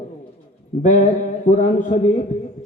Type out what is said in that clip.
Bek Quran Sharif.